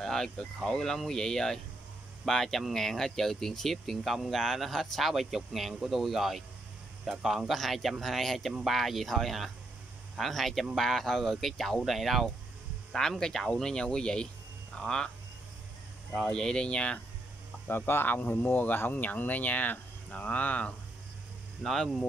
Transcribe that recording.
Ơi, cực khổ lắm quý vị ơi. 300 ngàn hết, trừ tiền ship tiền công ra nó hết 60-70 ngàn của tôi rồi. Rồi còn có 220, 230 gì thôi à, khoảng 230 thôi. Rồi cái chậu này đâu, 8 cái chậu nữa nha quý vị. Đó, rồi vậy đi nha. Rồi có ông thì mua rồi không nhận nữa nha. Đó, nói mua.